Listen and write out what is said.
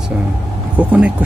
So, kukonect ko.